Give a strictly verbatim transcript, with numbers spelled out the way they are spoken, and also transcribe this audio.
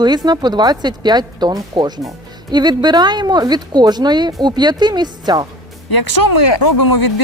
Приблизно по двадцять п'ять тонн кожну. І відбираємо від кожної у п'яти місцях. Якщо ми робимо відбір